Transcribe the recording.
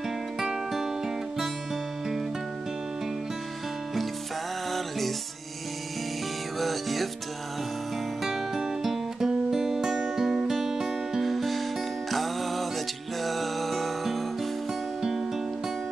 When you finally see what you've done and all that you love.